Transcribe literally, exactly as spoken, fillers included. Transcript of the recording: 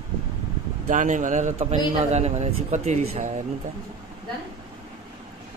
जाने भनेर तपाईँले नजाने भनेपछि कति रिसायो हेर्नु त।